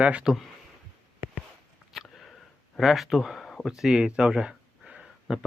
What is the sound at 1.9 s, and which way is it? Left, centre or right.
Sniff, centre.